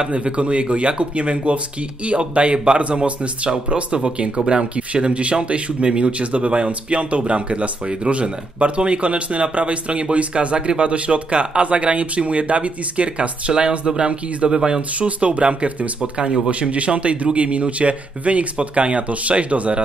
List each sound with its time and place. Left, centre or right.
0.0 s speech: right
15.0 s speech: right